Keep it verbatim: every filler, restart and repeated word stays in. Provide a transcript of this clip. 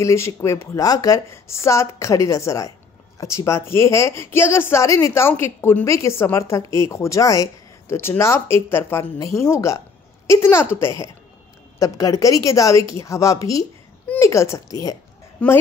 गिले शिकवे भुलाकर साथ खड़े नजर आए। अच्छी बात यह है कि अगर सारे नेताओं के कुनबे के समर्थक एक हो जाएं तो चुनाव एक तरफा नहीं होगा, इतना तो तय है। तब गडकरी के दावे की हवा भी निकल सकती है।